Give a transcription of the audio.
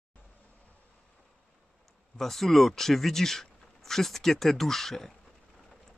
Wasulo, czy widzisz wszystkie te dusze?